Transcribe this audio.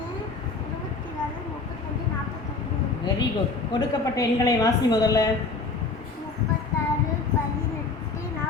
24, 35, 41. Very good. கொடுக்கப்பட்ட எண்களை வாசி முதல்ல. 36, 18.